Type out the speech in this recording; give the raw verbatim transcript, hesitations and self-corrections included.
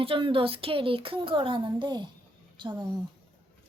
좀 더 스케일이 큰 걸 하는데 저는.